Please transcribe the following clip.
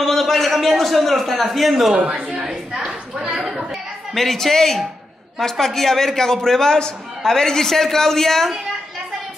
No para de cambiar, no sé dónde lo están haciendo. Merichey, más para aquí a ver que hago pruebas. A ver, Giselle, Claudia.